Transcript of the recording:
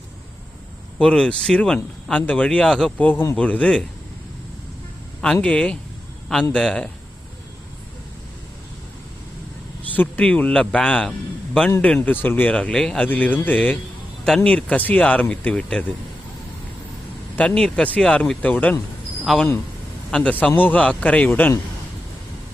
ஒரு சிறுவன் அந்த வழியாக போகும் பொழுது அங்கே அந்த சுற்றியுள்ள பண்டு என்று சொல்கிறார்களே, அதிலிருந்து தண்ணீர் கசிய ஆரம்பித்து விட்டது. தண்ணீர் கசிய ஆரம்பித்தவுடன் அவன் அந்த சமூக அக்கறையுடன்.